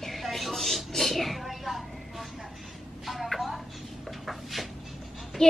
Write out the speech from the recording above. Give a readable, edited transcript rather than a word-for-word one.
Видите? Я